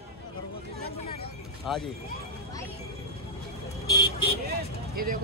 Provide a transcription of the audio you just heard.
हाँ जी। ये देखो।